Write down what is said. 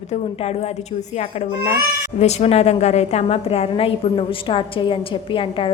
ఉంటాడు. అది చూసి అక్కడ ఉన్న విశ్వనాథం గారు అయితే అమ్మ ప్రేరణ ఇప్పుడు నువ్వు స్టార్ట్ చేయి అని చెప్పి అంటాడు.